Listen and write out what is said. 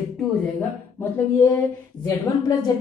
Z2 हो जाएगा। मतलब ये Z1 plus Z।